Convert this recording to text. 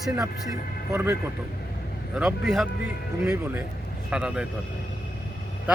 নাপসি করবে কত, রব্বি হাব্বি উম্মি বলে সারা দেয় তত।